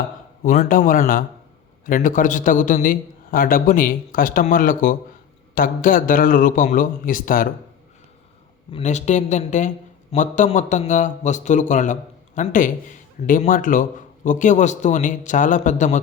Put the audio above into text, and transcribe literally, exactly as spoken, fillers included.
ఉండటం వలన రెండు ఖర్చు తగ్గుతుంది. ఆ డబ్బుని కస్టమర్లకు తగ్గ ధరల రూపంలో ఇస్తారు. నెక్స్ట్ ఏంటంటే మొత్తం మొత్తంగా వస్తువులు కొనడం. అంటే డీమార్ట్లో ఒకే వస్తువుని చాలా పెద్ద.